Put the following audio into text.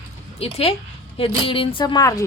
इथे हे 1.5 inch margin.